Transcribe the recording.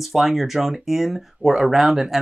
Flying your drone in or around an